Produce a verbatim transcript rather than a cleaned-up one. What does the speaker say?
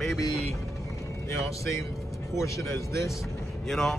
Maybe, you know, same portion as this, you know.